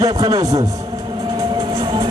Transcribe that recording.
Qilmaysiz.